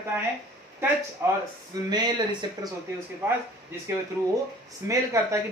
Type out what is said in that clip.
है? टच और smell receptors होते हैं उसके पास, जिसके थ्रू वो स्मेल करता है कि।